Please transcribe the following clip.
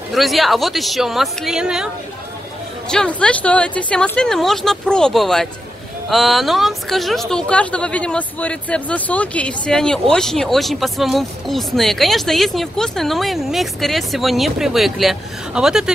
Друзья, а вот еще маслины. Хочу вам сказать, что эти все маслины можно пробовать. Но вам скажу, что у каждого, видимо, свой рецепт засолки, и все они очень-очень по-своему вкусные. Конечно, есть невкусные, но мы их, скорее всего, не привыкли. А вот это